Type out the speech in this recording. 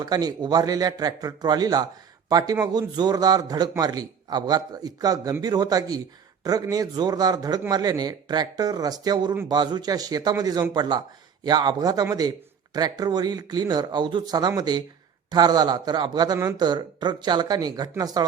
चालकाने उभारलेल्या ट्रॅक्टर ट्रॉलीला पाठीमागून जोरदार धडक मारली. अपघात इतका गंभीर होता की ट्रकने जोरदार धडक मारल्याने ट्रॅक्टर रस्त्यावरून बाजूच्या शेतामध्ये जाऊन पडला. या अपघातामध्ये ट्रॅक्टरवरील क्लीनर अवधूत सदामध्ये ठार झाला, तर अपघातानंतर ट्रक चालकाने घटनास्थळावर.